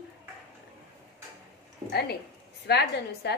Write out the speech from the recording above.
અને સ્વાદ અનુસાર.